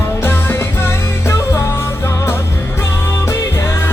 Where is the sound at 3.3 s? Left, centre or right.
Left.